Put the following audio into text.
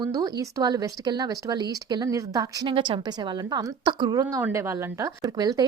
ముందు ఈస్ట్ వాళ్ళు వెస్ట్కి వెళ్ళినా, వెస్ట్ వాళ్ళు ఈస్ట్కి వెళ్ళినా నిర్దాక్షిణ్యంగా చంపేసే వాళ్ళంట. అంత క్రూరంగా ఉండే వాళ్ళంట. ఇక్కడికి వెళ్తే.